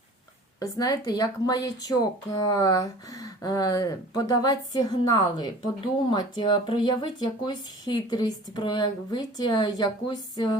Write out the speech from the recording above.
Знаєте, як маячок, подавати сигнали, подумати, проявити якусь хитрість, проявити якусь.